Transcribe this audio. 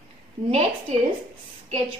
Next is sketch.